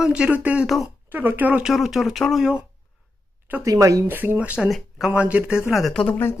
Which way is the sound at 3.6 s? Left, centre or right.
Right.